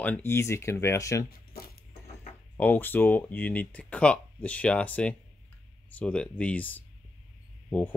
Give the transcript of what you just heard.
An easy conversion. Also, you need to cut the chassis so that these will